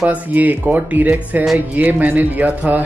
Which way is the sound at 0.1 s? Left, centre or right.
Right.